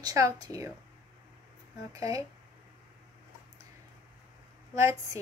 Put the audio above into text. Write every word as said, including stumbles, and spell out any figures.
Reach out to you. Okay, let's see.